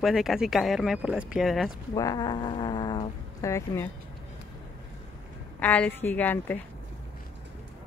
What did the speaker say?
Después de casi caerme por las piedras. ¡Wow! Se ve genial. Ah, es gigante.